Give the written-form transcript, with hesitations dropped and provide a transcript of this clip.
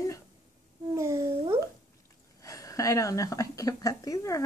No. I don't know. I give up. These are